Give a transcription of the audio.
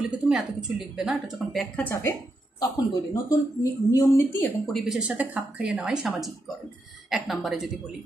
তুমি এত কিছু লিখবে না, এটা যখন ব্যাখ্যা চাবে তখন বলবে। নতুন নিয়ম নীতি এবং পরিবেশের সাথে খাপ খাইয়ে নেওয়াই সামাজিকীকরণ, এক নম্বরে যদি বলি।